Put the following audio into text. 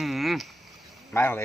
Maiv.